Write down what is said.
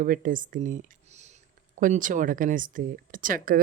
పెట్టేసుకుని కొంచెం ఉడకనిస్తే చక్కగా.